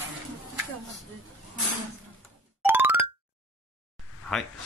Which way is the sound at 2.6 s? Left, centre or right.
Centre.